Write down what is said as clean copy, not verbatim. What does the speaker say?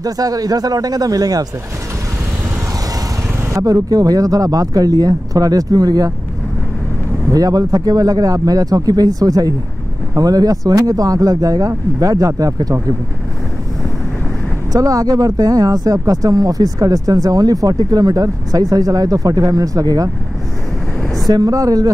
इधर से लौटेंगे तो मिलेंगे आपसे। यहाँ पे रुक के वो भैया से थोड़ा बात कर लिए, थोड़ा रेस्ट भी मिल गया। भैया बोले थके हुए लग रहे हैं आप, मेरे चौकी पे ही सो जाइए। हम बोले भैया सोएंगे तो आंख लग जाएगा, बैठ जाते हैं आपके चौकी पे। चलो आगे बढ़ते हैं। यहाँ से अब कस्टम ऑफिस का डिस्टेंस है ओनली 40 किलोमीटर, सही सही चलाए तो 45 मिनट्स लगेगा। सेमरा रेलवे।